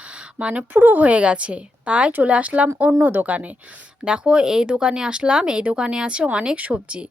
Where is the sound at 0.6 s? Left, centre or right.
Right.